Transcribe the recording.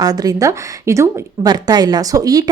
ಆದ್ದರಿಂದ ಇದು ಬರ್ತಾ ಇಲ್ಲ. ಸೊ ಈ.